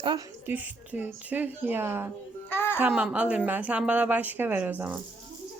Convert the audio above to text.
Ah düştü. Tüh ya. Tamam alırım ben. Sen bana başka ver o zaman.